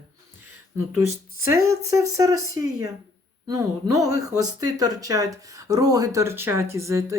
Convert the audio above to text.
Ну, то есть це все Росія. Ну, ноги, хвости торчать, роги торчать.